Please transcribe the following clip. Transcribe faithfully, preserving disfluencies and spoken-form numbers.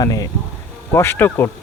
কষ্ট করতে।